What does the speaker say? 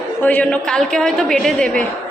ওই জন্য কালকে হয়তো বেডে দেবে।